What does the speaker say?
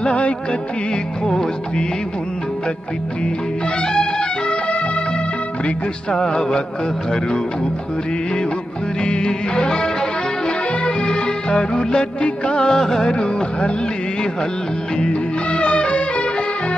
लाई कति खोज्दी हुन् प्रकृति। मृग शावकहरू उफ्री उफ्री, तरुलतिकाहरू हल्ली हल्ली।